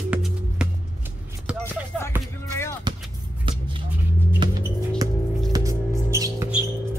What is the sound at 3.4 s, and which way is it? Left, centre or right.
Vehicle, centre.